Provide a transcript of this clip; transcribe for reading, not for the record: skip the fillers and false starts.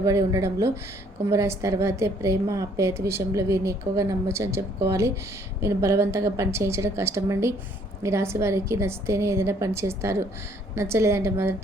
ఉండడంలో కుంభరాశి తర్వాతే ప్రేమ ఆప్యాయత విషయంలో వీరిని ఎక్కువగా నమ్మొచ్చు అని చెప్పుకోవాలి. వీరిని బలవంతంగా పని చేయించడం కష్టమండి. ఈ రాశి వారికి నచ్చితేనే ఏదైనా పని చేస్తారు, నచ్చలేదంటే మాత్రం.